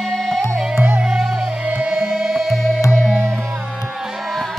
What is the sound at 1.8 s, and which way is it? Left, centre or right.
Music, centre.